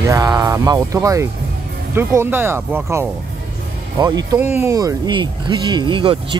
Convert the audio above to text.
야, 막 오토바이 뚫고 온다야, 부아카오. 이 똥물, 이 그지, 이거.